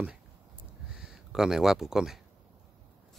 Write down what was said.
Come, guapu, come.